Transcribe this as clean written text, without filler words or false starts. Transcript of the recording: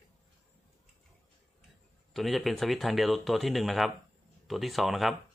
ตัวนี้จะเป็นสวิตช์ทางเดียวตัวที่1นะครับ ตัวที่2นะครับ